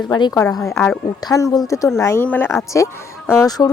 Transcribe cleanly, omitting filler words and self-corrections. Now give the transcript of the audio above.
পাড়েই করা হয়। আর উঠান বলতে তো নাই, মানে আছে সরু।